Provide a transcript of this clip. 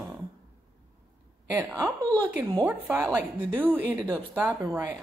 And I'm looking mortified. Like, the dude ended up stopping, right?